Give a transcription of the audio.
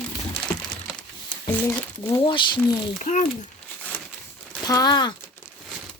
Ale głośniej. Pan. Pa.